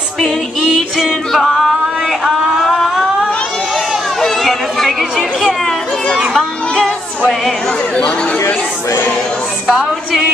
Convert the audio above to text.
Been eaten by a, get as big as you can, humongous whale. Spouting.